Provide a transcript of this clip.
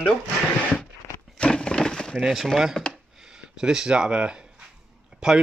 Handle in here somewhere. So this is out of a Polo.